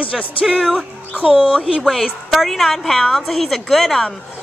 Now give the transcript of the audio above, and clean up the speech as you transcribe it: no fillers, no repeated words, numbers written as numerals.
He's just too cool. He weighs 39 pounds, so he's a good